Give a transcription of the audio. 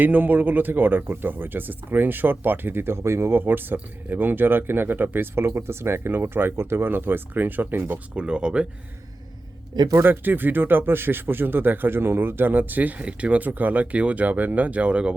এই নম্বরগুলো থেকে অর্ডার করতে হবে, জাস্ট স্ক্রিনশট পাঠিয়ে দিতে হবে ইমো বা হোয়াটসঅ্যাপে। এবং যারা কেনাকাটা পেজ ফলো করতেছেন, একই নম্বর ট্রাই করতে পারেন অথবা স্ক্রিনশট ইনবক্স করলেও হবে। এই প্রোডাক্টটি ভিডিওটা আপনার শেষ পর্যন্ত দেখার জন্য অনুরোধ জানাচ্ছি। একটিমাত্র কালার, কেউ যাবেন না, যাওয়ার আগে।